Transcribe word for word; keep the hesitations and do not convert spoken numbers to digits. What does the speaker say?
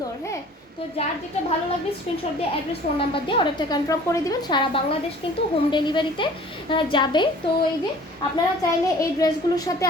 হ্যাঁ, তো যার যেটা ভালো লাগবে স্ক্রিনশট দিয়ে address, phone number দিয়ে অর্ডারটা কনফার্ম করে দিবেন। সারা বাংলাদেশ কিন্তু হোম ডেলিভারিতে যাবে। তো এই যে আপনারা চাইলে এই ড্রেসগুলোর সাথে।